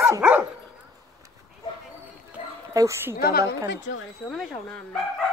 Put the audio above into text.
È uscita dal No, ma comunque è canile. giovane, secondo me c'ha un anno.